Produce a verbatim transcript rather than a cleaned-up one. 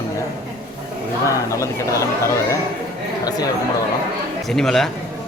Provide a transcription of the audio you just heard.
இதுதான் நல்லது கெட்டது எல்லாமே தரது. கடைசியாக கும்பிட வரோம் சென்னிமலை.